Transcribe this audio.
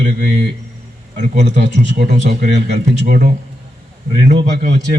అనుకూలత చూసుకోవడం, సౌకర్యాలు కల్పించుకోవడం, రెండో పక్క వచ్చే.